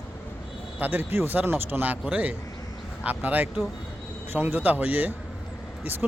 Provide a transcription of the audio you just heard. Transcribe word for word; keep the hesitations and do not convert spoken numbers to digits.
তাদের ফিউচার নষ্ট না করে আপনারা একটু সংযত হয়ে স্কুল।